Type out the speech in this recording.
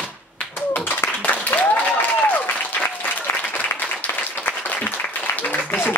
Спасибо.